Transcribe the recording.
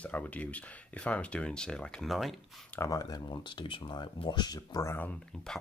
That I would use. If I was doing, say, like a night, I might then want to do some like washes of brown in